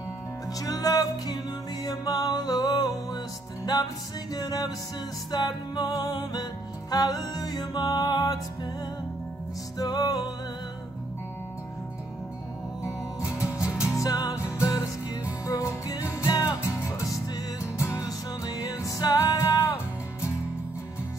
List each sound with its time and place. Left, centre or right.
0.6 s music: left
4.3 s music: left
9.8 s music: left
13.6 s music: left
18.4 s music: left